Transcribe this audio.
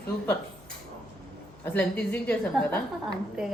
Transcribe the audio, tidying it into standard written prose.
Super. అసలు ఎంత ఈజీగా చేసాం కదా. అంతే.